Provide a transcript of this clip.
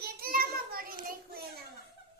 એટલામાં પડી નાખ્યું એનામાં.